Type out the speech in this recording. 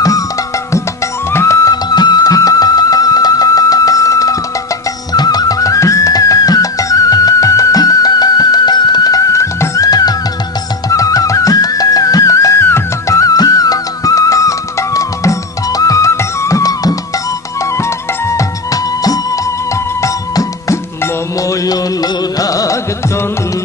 মম অনুরাগ।